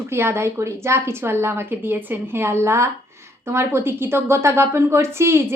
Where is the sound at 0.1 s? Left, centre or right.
Right.